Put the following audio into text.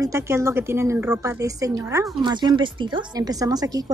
Ahorita qué es lo que tienen en ropa de señora, o más bien vestidos. Empezamos aquí con